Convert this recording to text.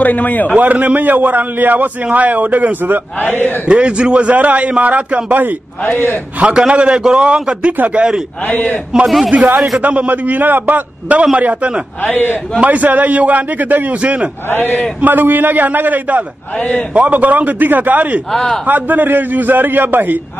Warnimiya war aan liyaabo siinhaya oo dhegansada. Ra'iisul wasaaraha Imaaraadkan bahi. Hakanagaday garoonka dig haka ari. Madusdiga ari ka damba madawiinaga ba daba mari hatana. Mayseeda Yugandhi ka degi usiina. Madawiinagi hanagaday daada. Hooba garoonka dig haka ari. Haddana ra'iisul wasaarigiya bahi.